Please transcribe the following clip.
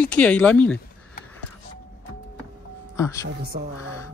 Cheia e la mine. Așa.